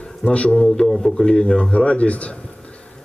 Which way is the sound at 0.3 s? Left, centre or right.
Left.